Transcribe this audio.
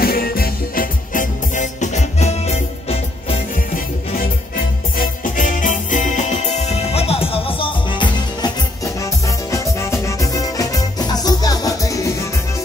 Opa, sabroso. Azúcar Martín.